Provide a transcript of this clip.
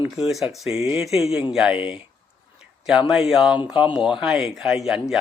คือศักดิ์ศรีที่ยิ่งใหญ่ จะไม่ยอมค้อมหัวให้ใครหยันหย